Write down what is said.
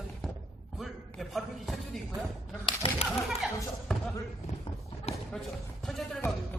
둘, 예, 바로 이렇게 칠 수도 있고요. 그렇죠. 둘, 그렇죠. 천천히 들어가고.